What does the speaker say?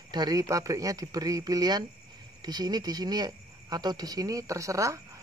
Dari pabriknya diberi pilihan di sini, di sini, atau di sini, terserah.